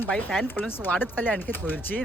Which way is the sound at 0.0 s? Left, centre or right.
Centre.